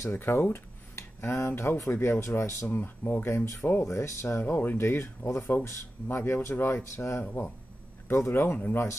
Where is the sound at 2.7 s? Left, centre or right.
Left.